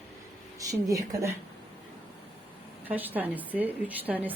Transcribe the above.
Şimdiye kadar kaç tanesi? 3 tanesi.